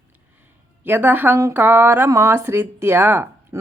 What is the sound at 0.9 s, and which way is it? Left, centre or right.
Speech, right.